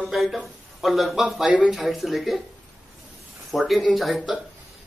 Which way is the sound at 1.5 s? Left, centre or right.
Centre.